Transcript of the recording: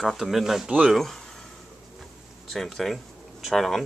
Got the midnight blue. Same thing. Tried on.